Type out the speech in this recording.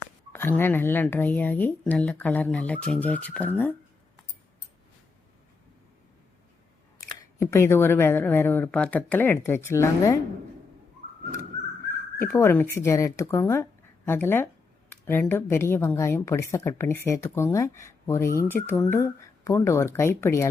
பாருங்கள், நல்லா ட்ரை ஆகி நல்ல கலர் நல்லா சேஞ்ச் ஆகிடுச்சு பாருங்கள். இப்போ இது ஒரு வேறு ஒரு பாத்திரத்தில் எடுத்து வச்சிடலாங்க. இப்போ ஒரு மிக்சி ஜார் எடுத்துக்கோங்க. அதில் 2 பெரிய வெங்காயம் பொடிசாக கட் பண்ணி சேர்த்துக்கோங்க. ஒரு இஞ்சி துண்டு, பூண்டு ஒரு கைப்பிடி.